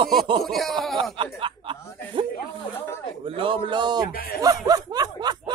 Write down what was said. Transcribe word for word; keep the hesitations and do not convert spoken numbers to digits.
Itu dia. Belum, belum.